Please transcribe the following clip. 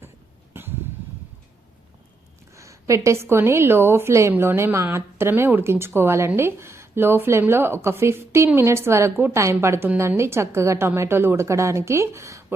పెట్టేసుకొని లో ఫ్లేమ్లోనే మాత్రమే ఉడికించుకోవాలండి. లో ఫ్లేమ్లో ఒక 15 మినిట్స్ వరకు టైం పడుతుందండి చక్కగా టొమాటోలు ఉడకడానికి.